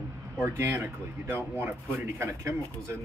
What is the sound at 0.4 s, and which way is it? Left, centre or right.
Speech, right.